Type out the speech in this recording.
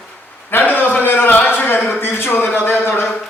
2 ദിവസം കഴിഞ്ഞ് ഒരാഴ്ച കഴിഞ്ഞിട്ട് തിരിച്ചു വന്നിട്ട് അദ്ദേഹത്തോട്.